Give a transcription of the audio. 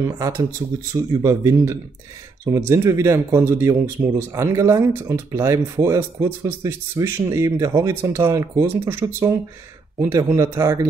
Atemzuge zu überwinden. Somit sind wir wieder im Konsolidierungsmodus angelangt und bleiben vorerst kurzfristig zwischen eben der horizontalen Kursunterstützung und der 100-Tage-Linie.